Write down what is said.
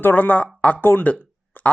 തുറന്ന അക്കൗണ്ട്.